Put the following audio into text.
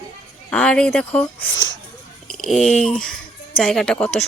আর এই দেখো এই জায়গাটা কত।